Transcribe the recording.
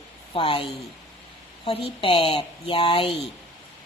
ไฟ ข้อที่ 8 ใย